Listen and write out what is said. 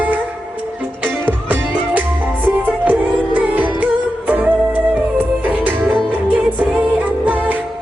시작된 내 꿈들이 깨지 않아.